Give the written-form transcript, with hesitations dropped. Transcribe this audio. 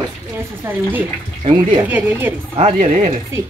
Eso está de un día. ¿En un día? El día de ayer. Ah, día de ayer. Sí.